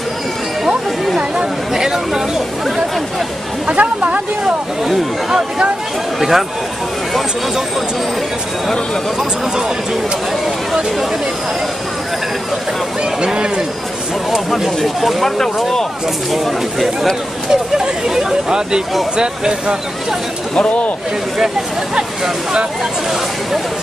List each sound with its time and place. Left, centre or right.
0.7 s speech: centre
3.6 s speech: right
4.8 s speech: centre
13.2 s speech: right
14.3 s speech: centre
17.5 s speech: centre
20.5 s speech: left
21.9 s speech: centre